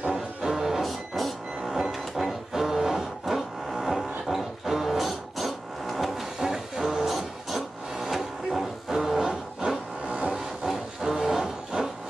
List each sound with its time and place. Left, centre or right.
0.0 s music: centre
0.8 s reversing beeps: centre
1.7 s music: centre